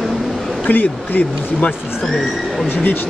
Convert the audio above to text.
Клин, клин, мастер вставляет. Он же вечно.